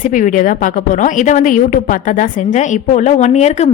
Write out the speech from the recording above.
Recipe video தான் பார்க்க போகிறோம். இதை வந்து யூடியூப் பார்த்தா தான் செஞ்சேன். இப்போ உள்ள 1 இயருக்கு.